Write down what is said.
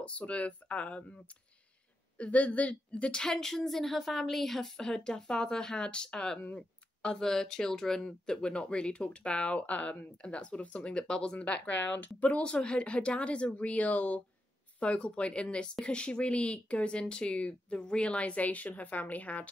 Sort of the tensions in her family. Her father had other children that were not really talked about, and that's sort of something that bubbles in the background. But also her dad is a real focal point in this, because she really goes into the realization her family had.